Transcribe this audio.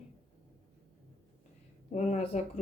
Вона закрутила.